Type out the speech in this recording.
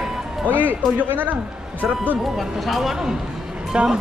Oy, all you can na lang. Sarap dun. Oh, kanto sawa nun. Saan?